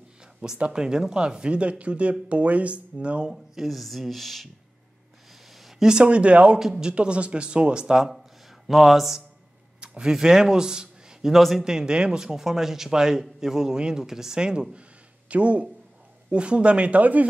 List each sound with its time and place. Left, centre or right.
0.6 s speech: centre
3.3 s speech: centre
5.6 s a sound: centre
5.9 s speech: centre
6.6 s speech: centre
8.6 s speech: centre
9.8 s a sound: centre
10.1 s a man's voice: centre
11.3 s speech: centre
11.6 s a man's voice: centre; by 17.3 s right